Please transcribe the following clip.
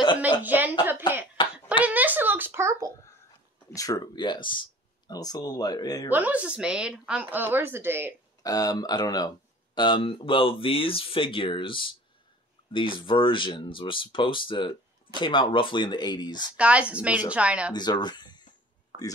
With magenta pants. But in this, it looks purple. True, yes. That looks a little lighter. Yeah, you're right. When was this made? Where's the date? I don't know. Well, these figures, these versions were supposed to, came out roughly in the 80s. Guys, it's made in China. These are